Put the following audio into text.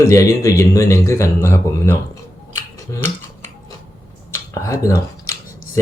เหลืออยู่ในตู้เย็นหน่วยหนึ่งคือกันนะครับผมพี่น้อง พี่น้อง